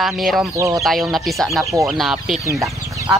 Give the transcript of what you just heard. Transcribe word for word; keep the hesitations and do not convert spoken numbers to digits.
Meron po tayong napisa na po na Peking duck. Ah,